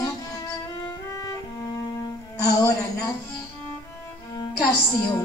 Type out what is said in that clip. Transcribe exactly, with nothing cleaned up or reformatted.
Ahora nadie, casi un.